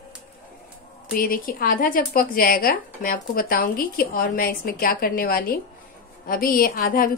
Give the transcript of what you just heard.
तो ये देखिए आधा जब पक जाएगा मैं आपको बताऊंगी कि और मैं इसमें क्या करने वाली हूँ। अभी ये आधा अभी